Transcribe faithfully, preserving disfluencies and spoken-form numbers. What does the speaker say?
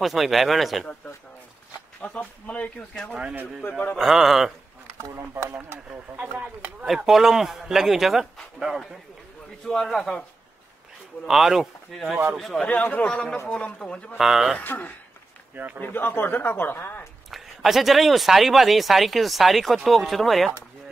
आपस में भाई बहन छन। हाँ हाँ पोलम लगी जगह आरू। हाँ अच्छा जरा यूं सारी बात है, सारी के सारी को तो तुम्हारे यहाँ।